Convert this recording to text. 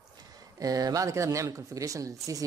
بعد كده بنعمل configuration لل CC.